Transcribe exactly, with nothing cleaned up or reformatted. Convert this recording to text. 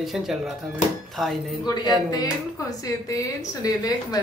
चल रहा था, मैं था ही नहीं। गुड़िया तीन, खुशी तीन, सुनील एक।